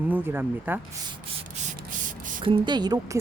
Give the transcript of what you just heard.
분무기랍니다. 근데 이렇게